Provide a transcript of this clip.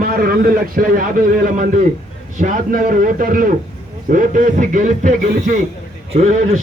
సుమారు 2,50,000 మంది షాద్ నగర్ ఓటర్లు ఓటేసి గెలిస్తే గెలిచి ఈరోజు.